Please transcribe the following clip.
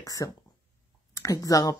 Exemple,